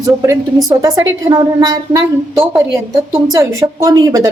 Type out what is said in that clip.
जोपर्यंत तुम्ही स्वतःसाठी ठरवणार नाही, तोपर्यंत तुमचं आयुष्य कोणीही बदल.